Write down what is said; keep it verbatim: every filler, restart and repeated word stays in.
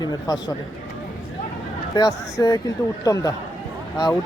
টিমের ফার্স্ট শটে আসছে কিন্তু উত্তম দা। আহ,।